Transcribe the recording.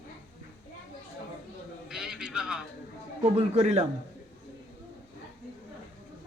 এই বিবাহ কবুল করিলাম।